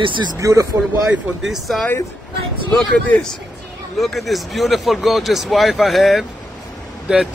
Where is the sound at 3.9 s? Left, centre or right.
Centre.